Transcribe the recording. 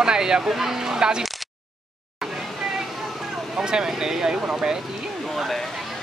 Con này cũng đa di. Ông xem này, cái ấy của nó bé tí. Đúng rồi, bé.